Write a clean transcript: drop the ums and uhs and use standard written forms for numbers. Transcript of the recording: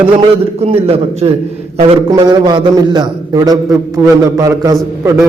അത് നമ്മൾ എതിർക്കുന്നില്ല. പക്ഷേ അവർക്കും അങ്ങനെ വാദമില്ല. ഇവിടെ പിന്നെ പാലക്കാട്.